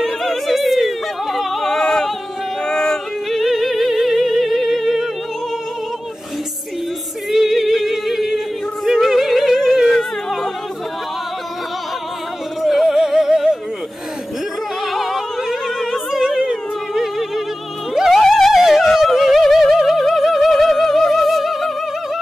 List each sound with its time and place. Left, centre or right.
0.0 s music: centre
1.8 s a sound: centre
2.6 s yodeling: centre
3.3 s music: centre
7.2 s singing: centre
8.8 s music: centre
12.6 s music: centre
14.9 s opera: centre
16.2 s a sound: centre
16.9 s music: centre
18.1 s music: centre